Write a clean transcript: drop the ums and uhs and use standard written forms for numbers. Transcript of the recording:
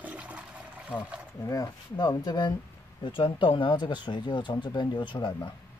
啊，有没有？那我们这边有钻洞，然后这个水就从这边流出来嘛。